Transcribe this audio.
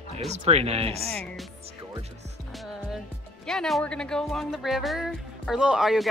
It's pretty nice. It's gorgeous. Yeah, now we're gonna go along the river. Our little audio